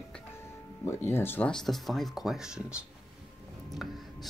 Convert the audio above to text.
But yeah, so that's the 5 questions.